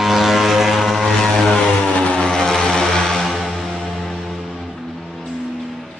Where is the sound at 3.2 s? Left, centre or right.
Centre.